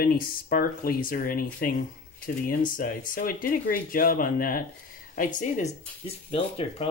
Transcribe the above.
Any sparklies or anything to the inside. So it did a great job on that. I'd say this filter